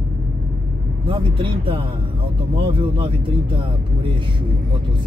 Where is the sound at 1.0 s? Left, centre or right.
Right.